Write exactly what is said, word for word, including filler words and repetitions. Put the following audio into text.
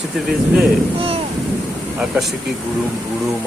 বৃষ্টিতে ভিজবে? আকাশে কি গুড়ুম গুড়ুম।